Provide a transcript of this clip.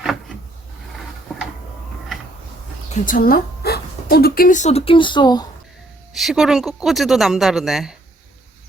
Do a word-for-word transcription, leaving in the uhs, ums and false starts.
괜찮나? 어, 느낌 있어, 느낌 있어. 시골은 꽃꽂이도 남다르네.